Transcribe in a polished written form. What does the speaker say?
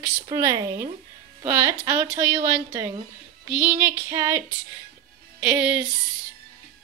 Explain, but I'll tell you one thing. Being a cat is.